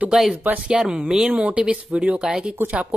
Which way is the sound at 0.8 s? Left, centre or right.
Right.